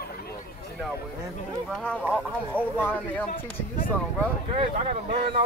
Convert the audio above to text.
Man, bro, I'm O-line and I'm teaching you something, bro. I gotta learn.